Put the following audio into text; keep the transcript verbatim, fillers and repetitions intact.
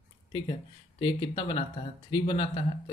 ठीक है। तो ये कितना बनाता है, थ्री बनाता है। तो।